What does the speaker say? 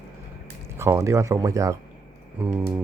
ของที่ว่าส่งมาจาก